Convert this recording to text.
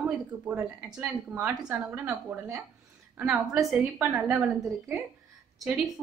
இதுக்கு போடலை. ஆக்சுவலாக இதுக்கு மாட்டு சாணம் கூட நான் போடலை. ஆனால் அவ்வளோ செழிப்பாக நல்லா வளர்ந்துருக்கு செடி.